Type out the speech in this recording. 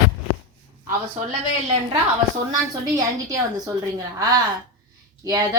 அவ சொல்லவே இல்லைன்றா, அவ சொன்னான்னு சொல்லி என்கிட்டயே வந்து சொல்றீங்களா? ஏதோ.